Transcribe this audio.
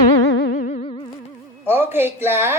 Okay, class.